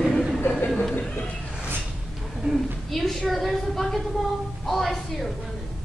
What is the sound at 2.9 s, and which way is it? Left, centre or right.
A woman's voice, centre.